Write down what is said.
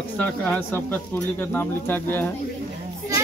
बक्सा का है, सबका टोली का नाम लिखा गया है।